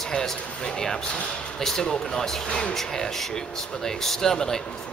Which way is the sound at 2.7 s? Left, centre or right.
Centre.